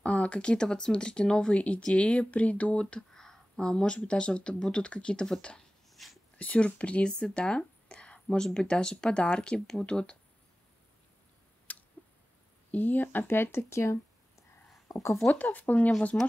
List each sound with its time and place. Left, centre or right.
0.0 s speech: centre
11.7 s a sound: centre
12.7 s speech: centre